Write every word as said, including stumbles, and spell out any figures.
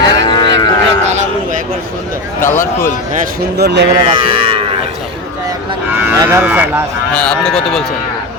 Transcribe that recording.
Colourful ভাই, একবার সুন্দর। কালারফুল। হ্যাঁ, সুন্দর লেভেলের আছে। আচ্ছা। এগারো চাই লাস্ট। হ্যাঁ, আপনি কত বলছেন?